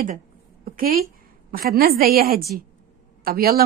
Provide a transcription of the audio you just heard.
كده. Okay، ما خدناش زيها دي. طب يلا.